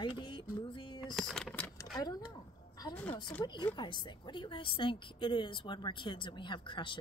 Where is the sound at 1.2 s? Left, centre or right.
Centre.